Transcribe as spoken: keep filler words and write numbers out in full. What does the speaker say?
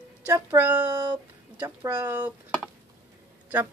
Jump rope, jump rope, jump.